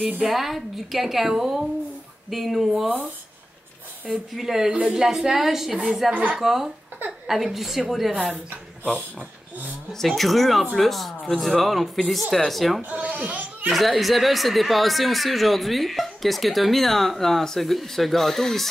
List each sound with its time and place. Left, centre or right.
0.2 s speech: centre
4.4 s a woman's voice: centre
9.9 s speech: centre
12.9 s a child's voice: right
13.7 s speech: centre